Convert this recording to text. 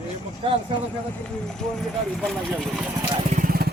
मग काल साधा साधा. गाडी पडला गेला.